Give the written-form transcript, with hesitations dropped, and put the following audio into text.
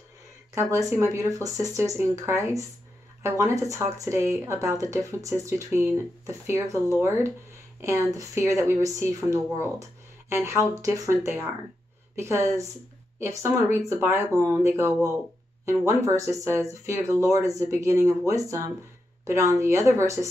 God bless you, my beautiful sisters in Christ. I wanted to talk today about the differences between the fear of the Lord and the fear that we receive from the world and how different they are. Because if someone reads the Bible and they go, well, in one verse it says the fear of the Lord is the beginning of wisdom, but on the other verse it